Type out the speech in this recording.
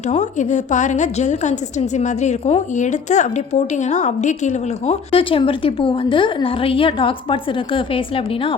இது பாருங்கள், gel consistency மாதிரி இருக்கும். எடுத்து அப்படியே போட்டிங்கன்னா அப்படியே கீழே விழுகும். செம்பருத்தி பூ வந்து நிறைய டார்க் ஸ்பாட்ஸ் இருக்குது ஃபேஸில் அப்படின்னா.